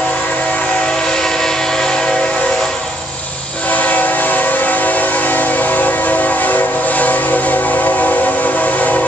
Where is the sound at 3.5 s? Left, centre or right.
Left.